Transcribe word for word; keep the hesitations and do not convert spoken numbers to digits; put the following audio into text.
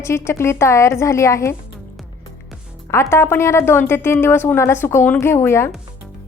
चकली तयार झाली आहे. आता आपण याला दोन ते तीन दिवस उन्हाला सुकवून घेऊया.